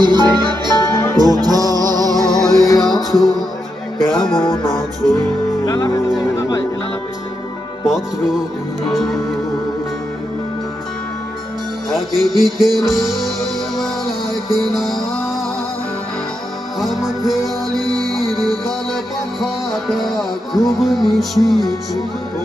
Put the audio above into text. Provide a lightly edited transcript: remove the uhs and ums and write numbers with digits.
কোথায় আছো, কেমন আছো, পত্র দিও। এক বিকেলে মেলায় কেনা খামখেয়ালির তাল পাখাটা খুব নিশীথ।